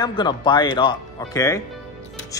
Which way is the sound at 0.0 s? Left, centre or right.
Centre.